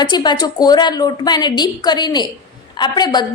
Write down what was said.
પછી પાછું કોરા લોટમાં એને ડીપ કરીને આપણે.